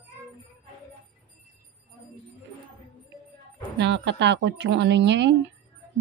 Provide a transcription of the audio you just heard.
Nakakatakot yung ano niya eh.